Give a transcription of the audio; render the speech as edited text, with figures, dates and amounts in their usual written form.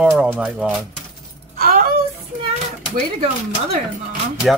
All night long. Oh, snap. Way to go, mother-in-law. Yep.